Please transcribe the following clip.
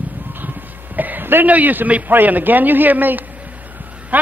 There's no use in me praying again. You hear me?